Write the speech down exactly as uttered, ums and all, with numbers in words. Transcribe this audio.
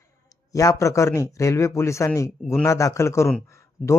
या प्रकरणी रेल्वे पोलिसांनी गुन्हा दाखल करून दोन.